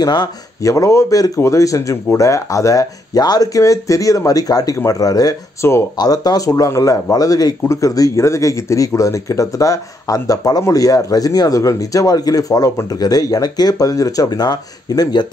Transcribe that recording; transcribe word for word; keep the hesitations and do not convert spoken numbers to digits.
எவ்வளோ பேருக்கு உதவி செஞ்சும் கூட அதை யாருக்குமே தெரியற மாதிரி காட்டிக்க மாட்டுறாரு. ஸோ அதைத்தான் சொல்லுவாங்கல்ல, வலது கை கொடுக்கறது இடது கைக்கு தெரியக்கூடாதுன்னு. கிட்டத்தட்ட அந்த பழமொழியை ரஜினிகாந்த் அவர்கள் நிஜ வாழ்க்கையிலே ஃபாலோ பண்ணிருக்காரு. எனக்கே பதினஞ்சு லட்சம் அப்படின்னா இன்னும் எத்தனை